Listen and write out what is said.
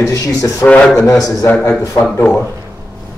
They just used to throw out the nurses out the front door.